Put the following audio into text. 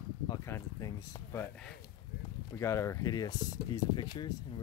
All kinds of things, but we got our hideous visa pictures and we're